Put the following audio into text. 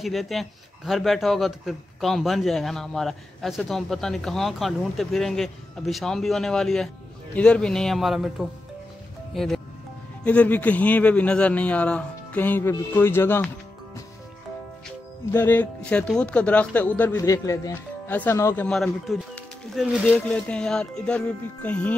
लेते हैं, घर बैठा होगा तो फिर काम बन जाएगा ना हमारा। ऐसे तो हम पता नहीं कहाँ कहाँ ढूंढते फिरेंगे। अभी शाम भी होने वाली है। इधर भी नहीं है हमारा मिट्ठू, ये देख इधर भी कहीं पे भी नज़र नहीं आ रहा, कहीं पे भी कोई जगह। इधर एक शहतूत का दरख्त है, उधर भी देख लेते हैं, ऐसा ना हो कि हमारा मिट्ठू। इधर भी देख लेते हैं यार, इधर भी कहीं।